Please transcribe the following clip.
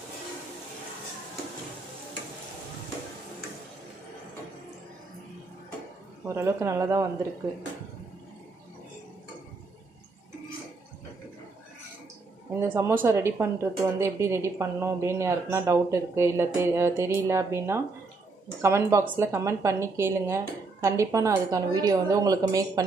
ஓரளவுக்கு நல்லா தான் வந்திருக்கு. இந்த சமோசா ரெடி பண்ணுறது வந்து எப்படி ரெடி பண்ணணும் அப்படின்னு யாருக்குன்னா டவுட் இருக்குது இல்லை தெரியல அப்படின்னா கமெண்ட் பாக்ஸில் கமெண்ட் பண்ணி கேளுங்க. கண்டிப்பாக நான் அதுக்கான வீடியோ வந்து உங்களுக்கு மேக் பண்ணி.